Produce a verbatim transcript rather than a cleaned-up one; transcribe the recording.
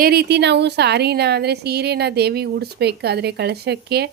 ಇದೇ ರೀತಿ ನಾವು ಸಾರಿನ ಅಂದರೆ ಸೀರೆನ ದೇವಿ ಉಡಿಸ್ಬೇಕಾದ್ರೆ ಕಳಶಕ್ಕೆ.